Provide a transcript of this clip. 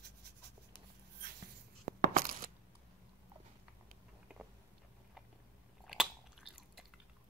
(no speech)